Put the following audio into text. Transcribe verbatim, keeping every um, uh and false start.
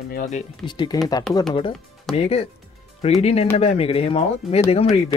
මේ වගේ ස්ටික් එකෙන් තට්ටු කරනකොට මේක රීඩින් එන්න බෑ මේකට. එහෙම ආවොත් මේ දෙකම රීඩ්.